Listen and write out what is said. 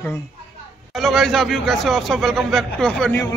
Hello guys, आप you कैसे हो आप सब, welcome back to our new.